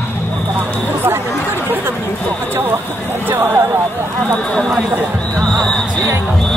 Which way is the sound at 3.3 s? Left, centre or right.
Right.